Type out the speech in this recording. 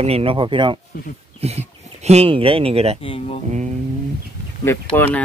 ນີ້ເນາະ ພໍ່ພີ່ນ້ອງ ແຮງອີກໄດ໋ນີ້ກໍໄດ້. ແຮງບໍ່? ແບບກ່ອນ